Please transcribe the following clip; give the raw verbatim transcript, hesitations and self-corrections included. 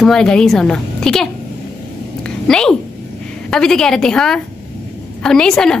तुम्हारे घर ही सोना, ठीक है? नहीं, अभी तो कह रहे थे हाँ, अब नहीं सोना।